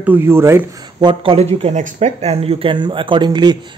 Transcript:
To you, right, what college you can expect, and you can accordingly